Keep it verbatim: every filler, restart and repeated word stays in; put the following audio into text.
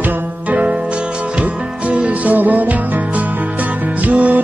Sotte sobona.